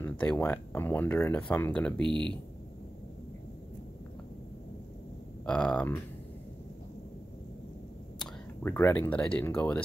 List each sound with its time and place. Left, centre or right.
0.0 s speech: centre
2.0 s speech: right
5.4 s speech: centre
8.2 s speech: centre